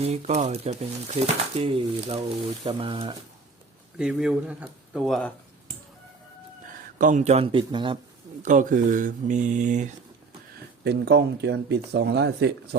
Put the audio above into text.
นี้ก็จะเป็นคลิปที่เราจะมา รีวิวนะครับ ตัว กล้องจรปิดนะครับ ก็คือมี เป็นกล้องจรปิดโซล่า